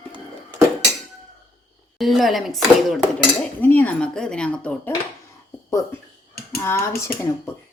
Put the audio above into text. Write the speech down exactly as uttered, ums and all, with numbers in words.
നല്ലപോലെ മിക്സ് ചെയ്ത് കൊടുത്തിട്ടുണ്ട്. ഇനി നമുക്ക് ഇതിനകത്തോട്ട് ഉപ്പ്, ആവശ്യത്തിന് ഉപ്പ്.